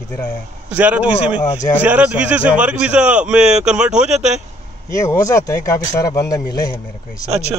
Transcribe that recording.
इधर आया। ज़ियारत वीज़े में, ज़ियारत वीज़े से वर्क वीज़ा में कन्वर्ट हो जाता है? ये हो जाता है, काफ़ी सारा बंदा मिले हैं मेरे को ऐसा। अच्छा।